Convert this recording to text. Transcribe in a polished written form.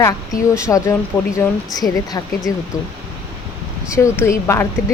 আত্মীয় স্বজন পরিজন ছেড়ে থাকে যেহেতু, সেহেতু এই বার্থডে।